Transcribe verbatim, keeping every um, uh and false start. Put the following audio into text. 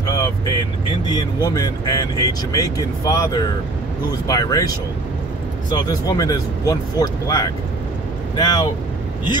Of an Indian woman and a Jamaican father who is biracial. So this woman is one-fourth black. Now, you